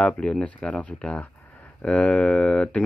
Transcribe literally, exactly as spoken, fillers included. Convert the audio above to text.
Beliau ini sekarang sudah eh, dengan.